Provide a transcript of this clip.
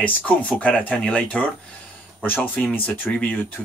Kung Fu Karate Annihilator. Our short film is a tribute to